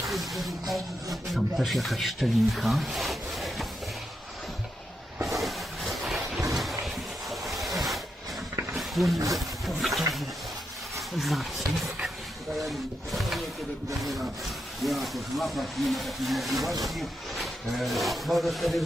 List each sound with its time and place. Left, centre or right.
0.1 s a sound: centre
1.3 s speech: centre
5.2 s hiss: centre
6.6 s a sound: centre
8.7 s roaring cats: centre
9.1 s speech: right
9.6 s a sound: centre
11.2 s speech: centre
14.8 s speech: centre